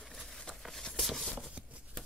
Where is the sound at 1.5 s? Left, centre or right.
Right.